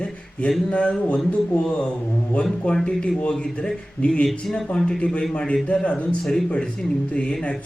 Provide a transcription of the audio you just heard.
ಎಲ್ಲಾದರೂ ಒಂದು ಕ್ವಾಂಟಿಟಿ ಹೋಗಿದ್ದರೆ, ನೀವು ಹೆಚ್ಚಿನ ಕ್ವಾಂಟಿಟಿ ಬೈ ಮಾಡಿದ್ದರೆ ಅದನ್ನು ಸರಿಪಡಿಸಿ ನಿಮ್ಮದು ಏನು.